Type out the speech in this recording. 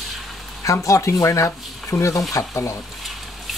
ห้ามทอดทิ้งไว้นะครับ ช่วงนี้ต้องผัดตลอด